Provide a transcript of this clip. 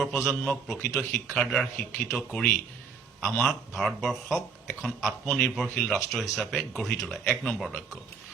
প্ৰজন্মক প্ৰকৃত শিক্ষাৰ দ্বাৰা শিক্ষিত কৰি আমাক ভাৰতবৰ্ষক এখন আত্মনিৰ্ভৰশীল ৰাষ্ট্ৰ হিচাপে গঢ়ি তোলা এক নম্বৰ লক্ষ্য।